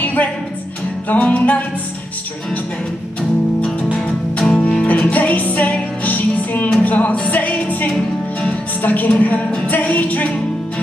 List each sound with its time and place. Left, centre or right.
0.0 s music: left
4.4 s music: centre
4.8 s music: left